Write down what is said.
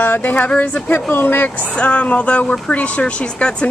They have her as a pit bull mix, although we're pretty sure she's got some